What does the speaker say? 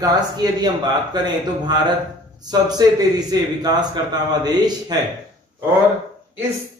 विकास की यदि हम बात करें तो भारत सबसे तेजी से विकास करता हुआ देश है और इस